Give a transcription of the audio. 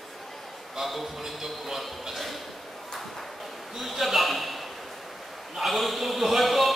বাবু ফণীন্দ্র কুমার ভট্টাচার্য। দুইটা দাবি, নাগরিকত্ব হয়তো।